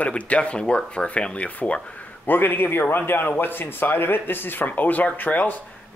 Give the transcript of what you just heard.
But it would definitely work for a family of four. We're going to give you a rundown of what's inside of it. This is from Ozark Trails.